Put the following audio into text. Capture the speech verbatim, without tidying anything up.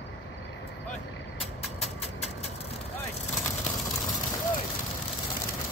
Hey. Hey. Hey.